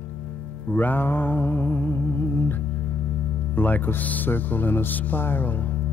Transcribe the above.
Round like a circle in a spiral.